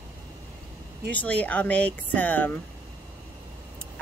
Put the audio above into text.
Usually I'll make some